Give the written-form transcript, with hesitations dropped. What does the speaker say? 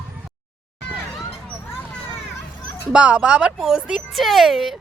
বাবা আবার পোজ দিচ্ছে।